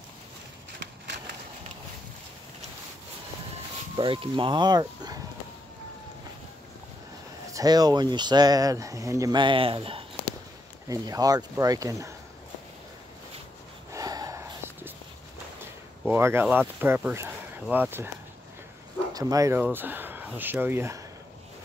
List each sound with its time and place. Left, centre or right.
3.9 s speech: right
7.5 s speech: centre
13.9 s a sound: centre
16.0 s speech: centre
19.1 s speech: centre